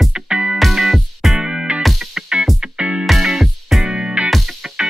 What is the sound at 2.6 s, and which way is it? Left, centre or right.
Music, right.